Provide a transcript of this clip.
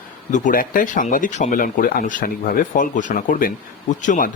দুপুর 1টায় সাংবাদিক সম্মেলন করে আনুষ্ঠানিকভাবে ফল ঘোষণা করবেন উচ্চ মাধ্যমিক।